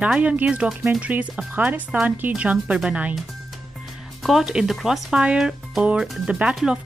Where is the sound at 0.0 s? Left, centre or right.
Centre.